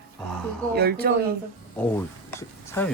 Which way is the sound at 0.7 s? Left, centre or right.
Right.